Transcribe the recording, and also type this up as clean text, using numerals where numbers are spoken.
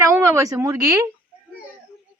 উমে বইছে মুরগি।